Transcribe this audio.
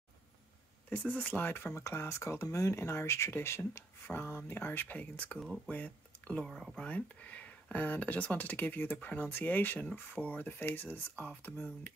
This is a slide from a class called The Moon in Irish Tradition from the Irish Pagan School with Laura O'Brien. And I just wanted to give you the pronunciation for the phases of the moon.